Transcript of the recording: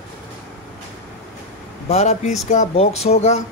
12 piece का box होगा।